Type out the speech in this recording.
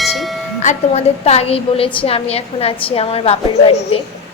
আর তোমাদের তো আগেই বলেছি আমি এখন আছি আমার বাপের বাড়িতে।